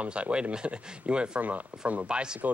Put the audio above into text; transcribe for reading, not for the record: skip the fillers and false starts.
I was like, wait a minute, you went from a bicycle.